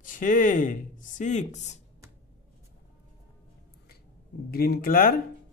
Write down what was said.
6, 6। Green colour.